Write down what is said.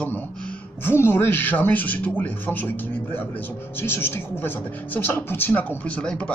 Hommes, non? Vous n'aurez jamais une société où les femmes sont équilibrées avec les hommes. C'est une société qui ouvre sa paix. C'est pour ça que Poutine a compris cela. Il ne peut pas.